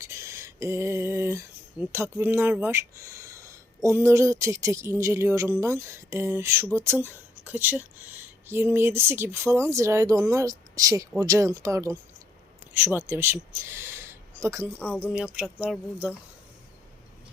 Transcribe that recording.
Takvimler var. Onları tek tek inceliyorum ben. Şubat'ın kaçı? 27'si gibi falan Ziraide onlar ocağın pardon. Şubat demişim. Bakın aldığım yapraklar burada.